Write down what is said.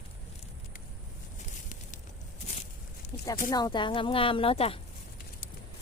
นี่จ้ะพี่น้องจ้ะงามๆเนาะจ้ะ